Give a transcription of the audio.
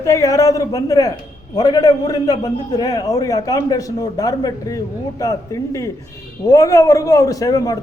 ಜೊತೆಗೆ ಯಾರಾದರೂ ಬಂದರೆ, ಹೊರಗಡೆ ಊರಿಂದ ಬಂದಿದ್ದರೆ ಅವರಿಗೆ ಅಕಾಮಿಡೇಷನು, ಡಾರ್ಮೆಟ್ರಿ, ಊಟ, ತಿಂಡಿ, ಹೋಗೋವರೆಗೂ ಅವರು ಸೇವೆ ಮಾಡ್ತಾರೆ.